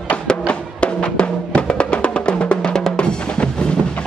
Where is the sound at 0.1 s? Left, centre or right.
Left.